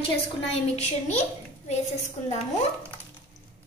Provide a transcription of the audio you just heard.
చేసుకున్న ఈ మిక్చర్ని వేసేసుకుందాము.